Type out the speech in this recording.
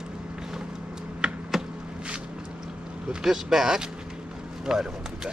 Put this back. No, I don't want to put that.